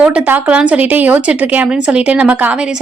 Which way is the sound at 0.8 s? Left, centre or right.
Right.